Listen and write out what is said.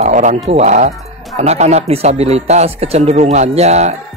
Orang tua, anak-anak disabilitas kecenderungannya